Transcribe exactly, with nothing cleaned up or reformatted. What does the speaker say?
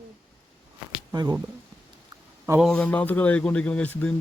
ആയിക്കോട്ടെ. അപ്പോൾ നമ്മൾ രണ്ടാമത്തെ കറി ആയിക്കൊണ്ടിരിക്കുന്ന ഗൈസ്. ഇത്.